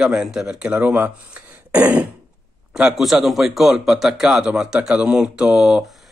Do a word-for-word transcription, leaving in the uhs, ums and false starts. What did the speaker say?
Perché la Roma ha accusato un po' il colpo, attaccato, ma ha attaccato molto.